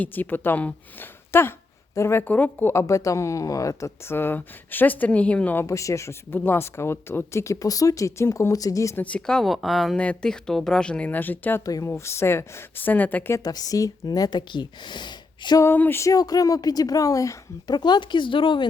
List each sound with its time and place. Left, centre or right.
0.0 s speech: left
2.2 s speech: left
2.7 s speech: left
4.1 s speech: left
5.6 s speech: left
6.3 s speech: left
9.0 s speech: centre
10.0 s speech: centre
11.6 s speech: left
11.9 s speech: left
13.4 s speech: left
15.6 s speech: left
16.1 s speech: left
17.7 s speech: left